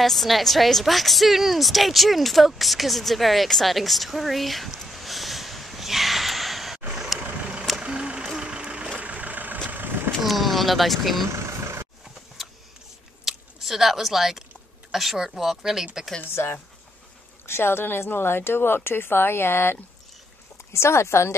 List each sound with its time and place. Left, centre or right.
0.0 s a woman's voice: centre
7.8 s vehicle: centre
9.0 s vehicle: right
10.2 s vehicle: centre
11.3 s vehicle: right
13.2 s a sound: centre
14.9 s speech: centre
17.5 s a woman's voice: left
20.7 s speech: left